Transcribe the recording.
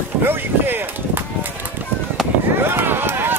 No, you can't.